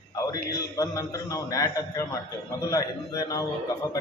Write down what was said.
ಅವ್ರಿಗೆ ಇಲ್ಲಿ ಬಂದ ನಂತರ ನಾವು ನ್ಯಾಟ್ ಅಂತ ಹೇಳಿ ಮಾಡ್ತೇವೆ. ಮೊದಲ ಹಿಂದೆ ನಾವು ಕಫ.